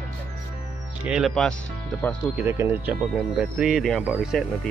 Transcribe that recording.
Okey, lepas tu kita kena cabut dengan bateri dengan buat reset nanti.